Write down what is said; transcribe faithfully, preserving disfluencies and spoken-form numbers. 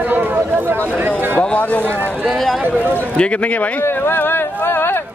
ये कितने की है भाई?